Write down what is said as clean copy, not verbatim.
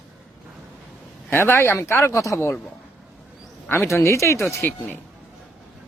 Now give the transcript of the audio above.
হ্যাঁ ভাই, আমি কার কথা বলবো? আমি তো নিজেই তো ঠিক নেই।